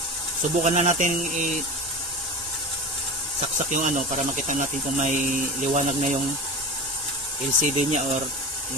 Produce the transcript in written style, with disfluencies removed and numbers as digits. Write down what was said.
Subukan na natin i-saksak yung ano para makita natin kung may liwanag na yung LCD niya or